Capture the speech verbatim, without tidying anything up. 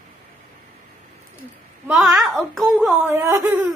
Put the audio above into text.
望下我高過佢啊！